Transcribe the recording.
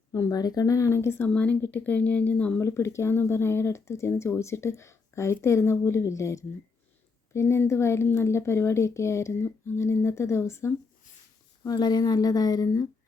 അമ്പാടിക്കണ്ണനാണെങ്കിൽ സമ്മാനം കിട്ടിക്കഴിഞ്ഞ് കഴിഞ്ഞാൽ നമ്മൾ പിടിക്കാമെന്നും പറഞ്ഞ് അയാളുടെ അടുത്ത് ചെന്ന് ചോദിച്ചിട്ട് കൈ തരുന്ന പോലും ഇല്ലായിരുന്നു. പിന്നെ എന്തുവായാലും നല്ല പരിപാടിയൊക്കെ ആയിരുന്നു. അങ്ങനെ ഇന്നത്തെ ദിവസം വളരെ നല്ലതായിരുന്നു.